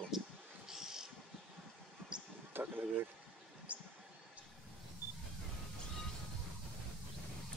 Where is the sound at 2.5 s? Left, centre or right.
Right.